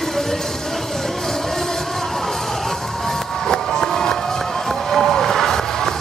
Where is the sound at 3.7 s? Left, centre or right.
Left.